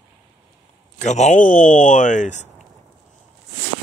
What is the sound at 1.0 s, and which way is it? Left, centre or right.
Speech, left.